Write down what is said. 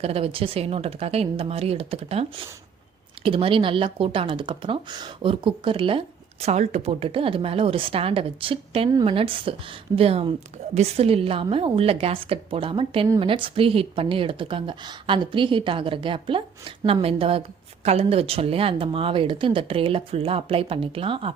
இருக்கிறத வச்சு செய்யணுன்றதுக்காக இந்த மாதிரி எடுத்துக்கிட்டேன். இது மாதிரி நல்லா கோட்டானதுக்கப்புறம் ஒரு குக்கரில் சால்ட்டு போட்டுட்டு அது மேலே ஒரு ஸ்டாண்டை வச்சு 10 மினிட்ஸ் விசில் இல்லாமல் உள்ள கேஸ்கட் போடாமல் 10 minutes pre heat பண்ணி எடுத்துக்கோங்க. அந்த ப்ரீ ஹீட் ஆகிற கேப்பில் நம்ம இந்த கலந்து வச்சோம் இல்லையா, அந்த மாவை எடுத்து இந்த ட்ரேயில் ஃபுல்லாக அப்ளை பண்ணிக்கலாம்.